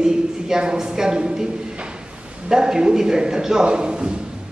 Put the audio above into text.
Si chiamano scaduti da più di 30 giorni.